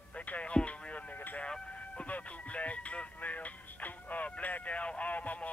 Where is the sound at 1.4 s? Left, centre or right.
Left.